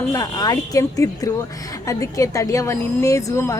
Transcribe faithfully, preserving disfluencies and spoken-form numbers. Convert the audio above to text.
ಆಡ್ಕೊಂತಿದ್ರು. ಅದಕ್ಕೆ ತಡಿಯವ ನಿನ್ನೆ ಝೂಮ್.